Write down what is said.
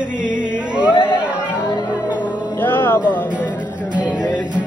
क्या बात है।